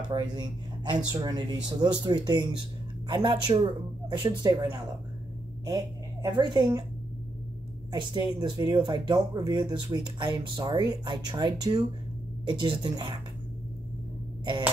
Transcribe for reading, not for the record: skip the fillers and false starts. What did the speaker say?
Uprising, and Serenity. So those three things, I'm not sure, I should state right now though. Everything I state in this video, if I don't review it this week, I am sorry. I tried to, it just didn't happen. And